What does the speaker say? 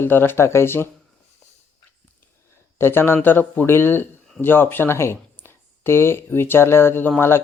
तरच टाकायची. त्याच्यानंतर पुढील जे ऑप्शन आहे ते विचारले जाते तुम्हाला.